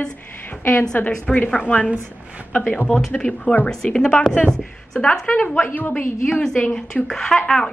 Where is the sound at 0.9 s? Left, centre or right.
Left.